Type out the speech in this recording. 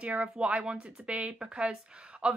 Of what I want it to be, because